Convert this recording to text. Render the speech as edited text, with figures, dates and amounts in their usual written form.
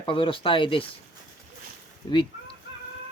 Виростає десь від